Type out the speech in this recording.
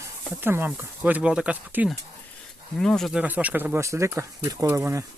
А це мамка. Колись була така спокійна. Ну, вже зараз трошки зробилася дика, відколи вони.